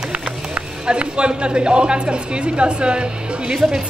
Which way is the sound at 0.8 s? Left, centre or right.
Right.